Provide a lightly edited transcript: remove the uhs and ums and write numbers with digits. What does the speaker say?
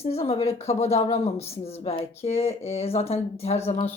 Ama böyle kaba davranmamışsınız belki. Zaten her zaman.